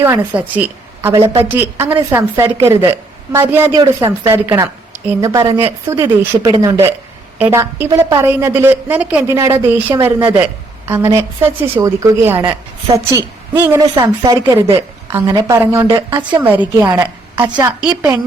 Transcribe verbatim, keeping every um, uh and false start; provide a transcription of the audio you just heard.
ആണ് സച്ചി. അവളെപ്പറ്റി അങ്ങനെ സംസാരിക്കരുത്, മര്യാദയോട് സംസാരിക്കണം എന്ന് പറഞ്ഞ് സുധി ദേഷ്യപ്പെടുന്നുണ്ട്. എടാ, ഇവളെ പറയുന്നതില് നിനക്ക് എന്തിനാടാ ദേഷ്യം വരുന്നത്? അങ്ങനെ സച്ചി ചോദിക്കുകയാണ്. സച്ചി, നീ ഇങ്ങനെ സംസാരിക്കരുത്. അങ്ങനെ പറഞ്ഞോണ്ട് അച്ഛൻ വരികയാണ്. അച്ഛ, ഈ പെണ്ണ്.